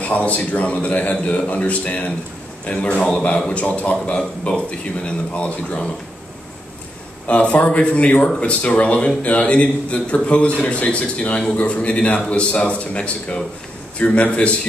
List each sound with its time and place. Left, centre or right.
0.0 s a man's voice: left
7.2 s a man's voice: left